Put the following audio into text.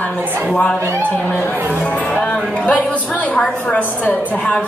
It's a lot of entertainment. But it was really hard for us to have